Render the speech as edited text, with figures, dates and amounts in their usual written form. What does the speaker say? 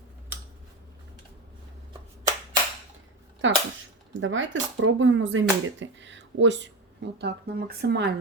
Також давайте спробуємо заміряти. Ось отак на максимально.